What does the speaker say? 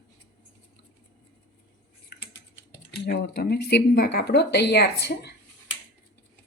જો તમે, સિંગ પાક આપણો તૈયાર છે.